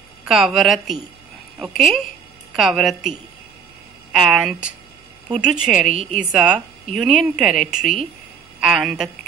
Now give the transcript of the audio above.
Kavaratti. Okay, Kavaratti. And Puducherry is a union territory and the